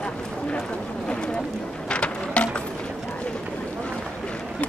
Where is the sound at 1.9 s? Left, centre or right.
Left.